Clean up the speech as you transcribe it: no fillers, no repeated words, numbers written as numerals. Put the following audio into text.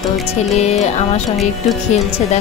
তো ছেলে আমার সঙ্গে একটু খেলছে।